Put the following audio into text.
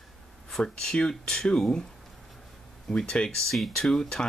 For Q2, we take C2 times